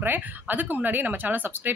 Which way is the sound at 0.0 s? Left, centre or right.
Right.